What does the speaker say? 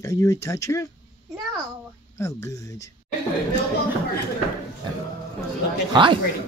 Are you a toucher? No. Oh, good. Hi.